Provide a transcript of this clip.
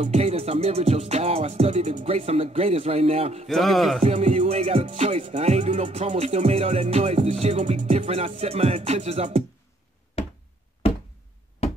Cadence, I mirrored your style. I studied the greats, I'm the greatest right now. Fuck if you feel me, you ain't got a choice. I ain't do no promo, still made all that noise. This shit gon' be different. I set my intentions up.